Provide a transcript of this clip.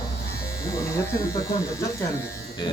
옆에는 또 좀 더 작게 하는 게 좋겠다.